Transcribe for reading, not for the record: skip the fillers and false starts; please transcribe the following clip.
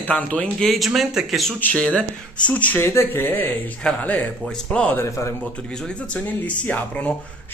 Tanto engagement, che succede? Succede che il canale può esplodere, fare un botto di visualizzazioni e lì si aprono.